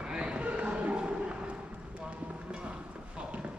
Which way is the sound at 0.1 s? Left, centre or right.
Right.